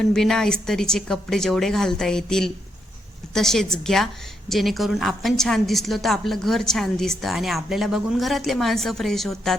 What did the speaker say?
बिना इस्त्रीचे कपडे जेवढे घालता येतील तसेच घ्या, जेणेकरून आपण छान दिसलो तर आपलं घर छान दिसतं आणि आपल्याला बघून घरातले माणसं फ्रेश होतात.